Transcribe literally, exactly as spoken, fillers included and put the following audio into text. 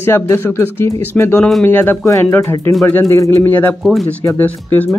आप देख सकते हो इसकी इसमें दोनों में मिल जाता है आपको Android thirteen version देखने के लिए मिल जाता है आपको, जैसे कि आप देख सकते हो इसमें।